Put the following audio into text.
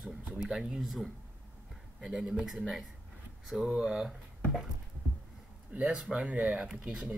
Zoom. So we can use zoom, and then it makes it nice. So let's run the application.